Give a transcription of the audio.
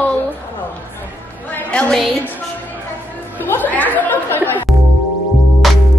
Me.